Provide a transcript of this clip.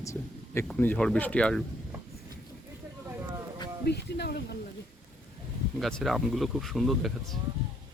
এক্ষুনি ঝড় বৃষ্টি আসবে। বৃষ্টি না হলে ভালো লাগে। গাছের আমগুলো খুব সুন্দর দেখাচ্ছে।